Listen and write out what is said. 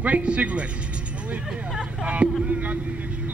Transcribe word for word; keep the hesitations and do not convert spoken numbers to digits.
Great cigarettes. Um,